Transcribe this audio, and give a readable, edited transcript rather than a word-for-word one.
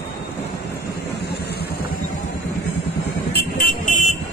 (no speech)